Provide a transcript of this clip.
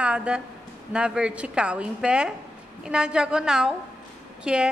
Na vertical em pé e na diagonal, que é